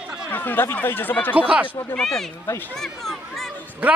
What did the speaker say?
Niech ten Dawid wejdzie, zobacz, jak Kucharz! Dawid ładnie ma ten wejście.